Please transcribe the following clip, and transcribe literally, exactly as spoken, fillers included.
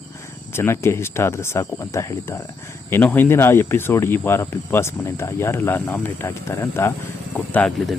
ಜನಕ್ಕೆ ಇಷ್ಟ ಆದರೆ ಸಾಕು ಅಂತ ಹೇಳಿದ್ದಾರೆ. ಇನ್ನು ಹಿಂದಿನ ಎಪಿಸೋಡ್ ಈ ವಾರ ಬಿಗ್ ಬಾಸ್ ಮನೆಯಿಂದ ಯಾರೆಲ್ಲ ನಾಮಿನೇಟ್ ಆಗಿದ್ದಾರೆ ಅಂತ ಗೊತ್ತಾಗಲಿದೆ.